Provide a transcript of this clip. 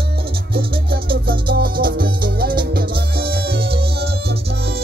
Cumpliste tus antojos, que sube y que baja, que llegas al plan.